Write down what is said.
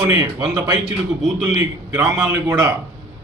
100 పైచిలుకు బూతుల్ని, గ్రామాలని కూడా.